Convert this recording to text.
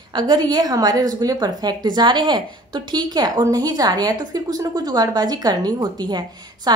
अगर ये हमारे रसगुल्ले परफेक्ट जा रहे हैं तो ठीक है, और नहीं जा रहे हैं तो फिर कुछ ना कुछ जुगाड़बाजी करनी होती है।